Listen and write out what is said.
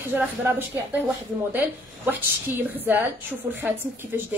حجره خضراء باش كيعطيه واحد الموديل، واحد الشكل غزال. شوفوا الخاتم كيفاش داير.